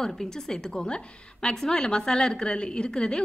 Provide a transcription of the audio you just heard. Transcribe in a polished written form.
ஒரு பிஞ்சு சேர்த்துக்கோங்க. மேக்ஸிமம் இதில் மசாலா இருக்கிறதே.